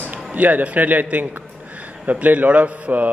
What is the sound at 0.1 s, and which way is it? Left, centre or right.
A man's voice, right.